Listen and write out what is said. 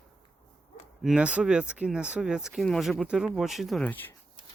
Не совєтський, не совєтський, може бути робочий, до речі.